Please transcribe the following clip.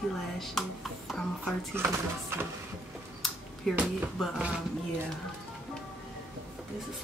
Lashes. I'm a Flirty girl, so period. But yeah, this is